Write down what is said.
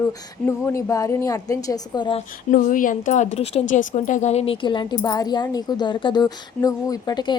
నువ్వు నీ భార్యని అర్థం చేసుకోరా. నువ్వు ఎంతో అదృష్టం చేసుకుంటే కానీ నీకు ఇలాంటి భార్య నీకు దొరకదు. నువ్వు ఇప్పటికైనా.